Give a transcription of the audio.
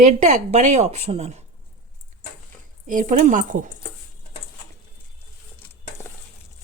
ব্রেডটা একবারেই অপশনাল। এরপরে মাখো।